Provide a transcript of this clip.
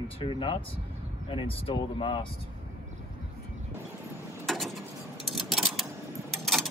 Two nuts and install the mast.